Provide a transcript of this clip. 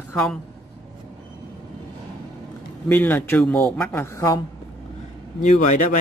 0, min là -1, max là 0. Như vậy đáp án.